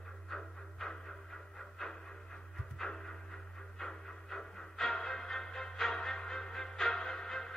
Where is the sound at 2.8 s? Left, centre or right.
Centre.